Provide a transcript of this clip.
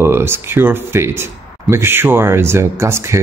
A secure fit. Make sure the gasket